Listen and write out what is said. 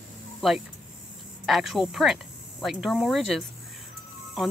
Like actual print, like dermal ridges on